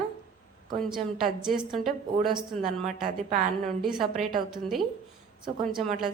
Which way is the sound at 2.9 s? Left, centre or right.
Right.